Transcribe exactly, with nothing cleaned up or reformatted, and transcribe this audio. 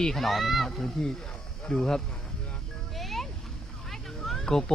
ที่ขนอมนะครับพื้นที่ ดูครับ โกโป